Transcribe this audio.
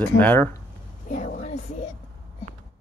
It matter? Yeah, I want to see it.